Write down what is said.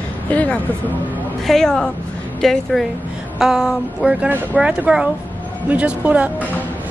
It got poo. Hey y'all, day 3. We're at the Grove. We just pulled up.